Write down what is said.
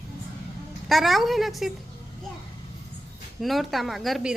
તારે આવું હે નક્ષિત નોરતામાં ગરબી?